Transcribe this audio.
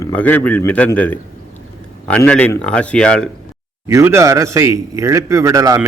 மகிழ்வில் மிதந்தது. அண்ணலின் ஆசியால் யூத அரசை எழுப்பிவிடலாம்.